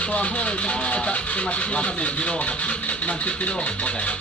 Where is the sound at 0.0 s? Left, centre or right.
Left.